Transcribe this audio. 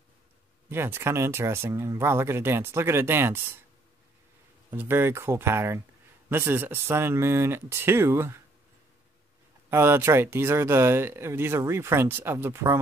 Yeah, it's kind of interesting. And wow, look at it dance. Look at it dance. It's a very cool pattern. This is Sun and Moon 2. Oh, that's right. These are reprints of the promo.